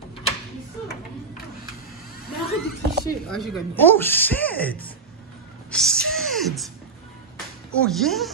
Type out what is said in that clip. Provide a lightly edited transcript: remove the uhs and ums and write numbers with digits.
Mais arrête de tricher. Ah, j'ai gagné. Oh shit! Shit! Oh yeah!